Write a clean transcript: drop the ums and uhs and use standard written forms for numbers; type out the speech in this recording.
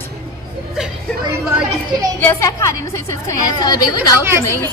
Oi, vlog. E essa é a Karen, não sei se vocês conhecem, ela é bem legal também.